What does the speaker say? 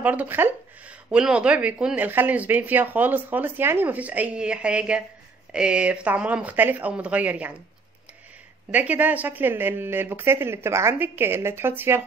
برضو بخل، والموضوع بيكون الخل مش باين فيها خالص خالص، يعني مفيش اي حاجة في طعمها مختلف أو متغير يعني. ده كده شكل البوكسات اللي بتبقى عندك اللي تحطي فيها.